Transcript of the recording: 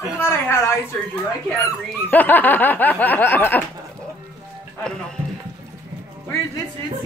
I'm glad I had eye surgery. I can't read. I don't know. Where is this? It's